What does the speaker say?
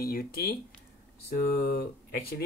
So actually